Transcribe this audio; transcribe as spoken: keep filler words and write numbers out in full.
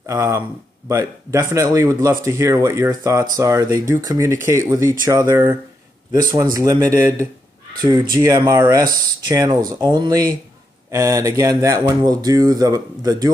Um, but definitely would love to hear what your thoughts are. They do communicate with each other. This one's limited to G M R S channels only. And again, that one will do the, the dual.